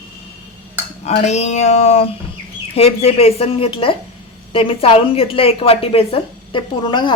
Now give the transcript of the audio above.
आणि हे जे बेसन घेतलं आहे ते मी चाळून घेतलं, एक वाटी बेसन ते पूर्ण.